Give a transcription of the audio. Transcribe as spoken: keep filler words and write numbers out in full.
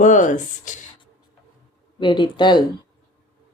First, வெடித்தல்.